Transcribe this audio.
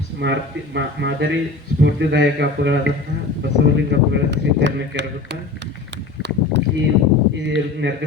ಮಾದರಿ ಸ್ಫೂರ್ತಿದಾಯಕ ಅಪ್ಪಗಳಾದಂತಹ ಬಸವಲಿಂಗಪ್ಪಗಳ ಶ್ರೀಚರಣಕ್ಕೆ ಎರಗುತ್ತಾ ಈ.